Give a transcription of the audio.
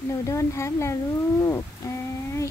หนูโดนทับแล้วลูกเอ้ย